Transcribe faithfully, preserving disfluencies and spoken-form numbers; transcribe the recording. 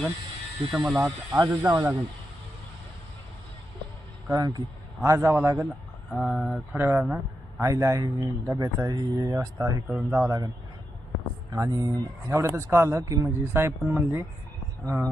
तिथं मला आज आजच जावं लागेल, कारण की आज जावं लागेल. अं, थोड्या वेळानं आईला ही डब्याचा ही व्यवस्था हे करून जावं लागेल. आणि एवढ्यातच कळालं की म्हणजे साहेब पण म्हणले. अं,